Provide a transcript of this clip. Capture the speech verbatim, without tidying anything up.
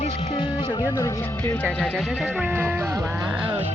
노르디스크, 저기도 노르디스크, 짜자자자자잔. 와우.